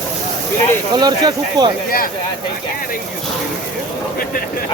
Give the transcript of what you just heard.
Colour છે super.